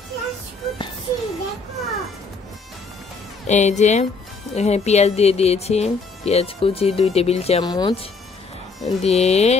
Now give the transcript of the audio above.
এই যে এখানে পেঁয়াজ দিয়ে দিয়েছি, পেঁয়াজ কুচি 2 টেবিল চামচ দিয়ে।